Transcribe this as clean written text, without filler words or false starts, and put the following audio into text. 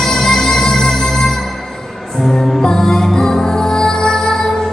(no speech)